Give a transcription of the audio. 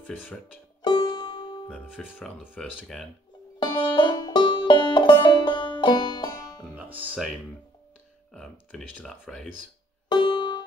Fifth fret, and then the fifth fret on the first again, and that same finish to that phrase.